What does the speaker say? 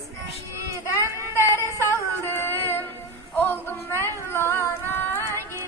Mesnevi'den ders aldım, oldum Mevlana.